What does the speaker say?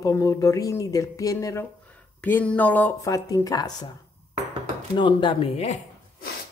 Pomodorini del piennolo fatti in casa, non da me, eh.